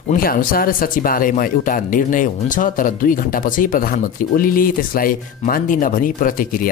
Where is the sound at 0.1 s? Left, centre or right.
Left.